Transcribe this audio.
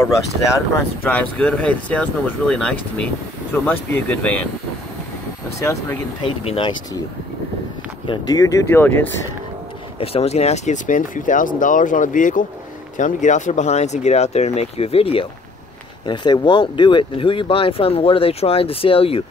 Rusted out, it runs and drives good, or hey, the salesman was really nice to me, so it must be a good van. The salesmen are getting paid to be nice to you. You know, do your due diligence. If someone's going to ask you to spend a few thousand dollars on a vehicle, tell them to get off their behinds and get out there and make you a video. And if they won't do it, then who are you buying from and what are they trying to sell you?